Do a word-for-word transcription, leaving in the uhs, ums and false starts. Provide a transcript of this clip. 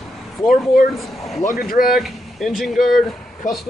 Floorboards, luggage rack, engine guard, custom.